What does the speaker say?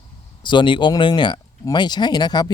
ส่วนอีกองค์นึงเนี่ยไม่ใช่นะครับ